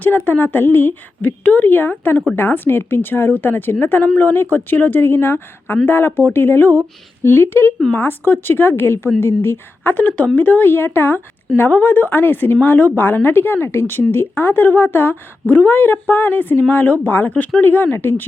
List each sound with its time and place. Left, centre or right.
0.3 s a woman's voice: left